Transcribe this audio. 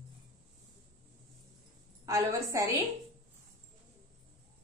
All over sari.